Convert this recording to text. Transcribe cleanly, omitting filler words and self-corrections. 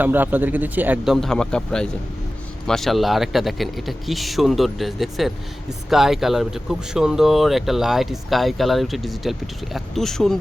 আমরা আপনাদেরকে দিচ্ছি একদম ধামাকা প্রাইজে। মাশাআল্লাহ, আরেকটা দেখেন, এটা কি সুন্দর ড্রেস দেখছেন, স্কাই কালার ভিতরে খুব সুন্দর একটা light sky colour ভিতরে ডিজিটাল প্রিন্ট, এত সুন্দর।